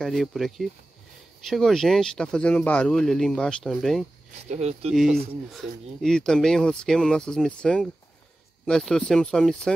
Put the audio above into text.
Por aqui. Chegou gente, tá fazendo barulho ali embaixo também. E também enrosquemos nossas miçangas. Nós trouxemos só miçanga.